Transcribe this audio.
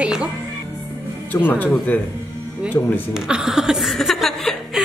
이거? 조금만 안 찍어도 돼. 왜? 조금만 있으니까.